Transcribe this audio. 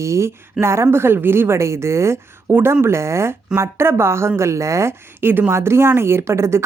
நரம்புகள் விரிவடையுது. உடம்புல மற்ற பாகங்களில் இது மாதிரியான ஏற்படுறதுக்கு.